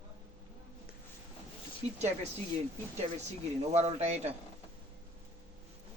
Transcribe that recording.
Pitch টাইপের sea green, pitch টাইপের sea green, ওভারঅলটা এটা।